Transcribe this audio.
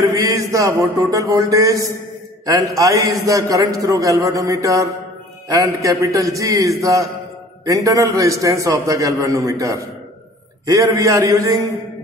V is the total voltage and I is the current through galvanometer and capital G is the internal resistance of the galvanometer. Here we are using